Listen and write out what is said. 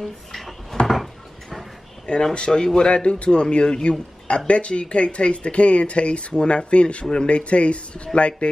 And I'm gonna show you what I do to them. I bet you can't taste the canned taste when I finish with them. They taste like they